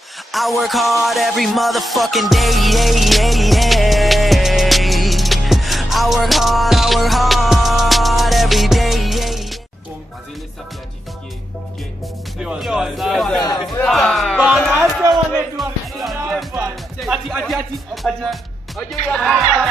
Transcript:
I work hard every motherfucking day, yeah. I work hard every day, yeah. Mazile safi ati Bana, acha wale tu. Ati.